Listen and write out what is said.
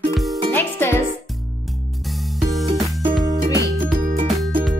Next is 3.